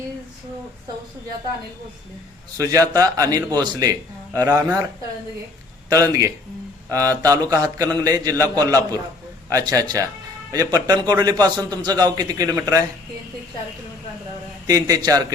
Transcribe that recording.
सौ सुजाता अनिल भोसले. सुजाता अनिल भोसले, राहणार? तळंदगे. तळंदगे, तालुका हातकणंगले, जिल्हा कोल्हापूर. अच्छा, म्हणजे पट्टणकोडोली पासून तुमचं गाव किती किलोमीटर आहे? 3 ते 4 किलोमीटर अंतरावर आहे. 3 ते 4.